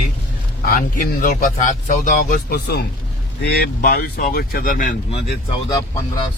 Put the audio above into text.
आणखीन जवळपास आज 14 ऑगस्ट पासून ते 22 ऑगस्टच्या दरम्यान, म्हणजे 14, 15.